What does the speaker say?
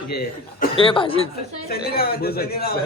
हे भाजी.